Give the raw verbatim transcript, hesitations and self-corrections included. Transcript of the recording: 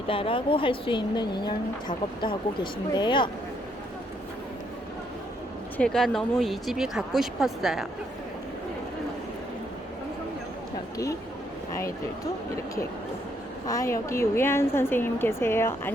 라고 할 수 있는 인형 작업도 하고 계신데요. 제가 너무 이 집이 갖고 싶었어요. 여기 아이들도 이렇게 있고, 아, 여기 우혜안 선생님 계세요.